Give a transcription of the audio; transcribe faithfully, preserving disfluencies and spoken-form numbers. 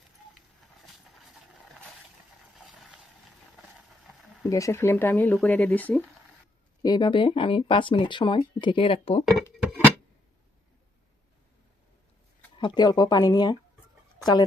গ্যাসের ফ্লেমটা আমি লো করে দিয়ে দিচ্ছি। এইভাবে আমি পাঁচ মিনিট সময় ঢেকে রাখবো। হাতে অল্প পানি নিয়ে চালের।